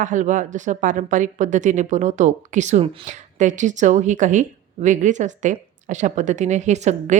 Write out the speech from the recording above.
हलवा जसं पारंपरिक पद्धतीने बनवतो किसून, त्याची चव ही काही वेगळीच असते. अशा पद्धतीने हे सगळे.